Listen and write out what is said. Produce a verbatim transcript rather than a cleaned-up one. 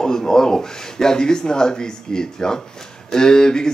Euro. Ja, die wissen halt, wie es geht, ja. Äh, wie gesagt,